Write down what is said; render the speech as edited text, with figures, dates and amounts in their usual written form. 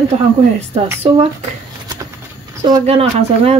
Inta waxaan ku haystaa subag. Subagana waxaan sameyn.